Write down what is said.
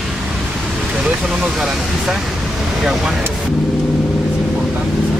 Pero eso no nos garantiza que aguante. Es importante.